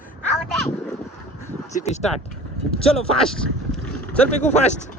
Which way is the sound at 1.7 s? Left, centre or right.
Centre.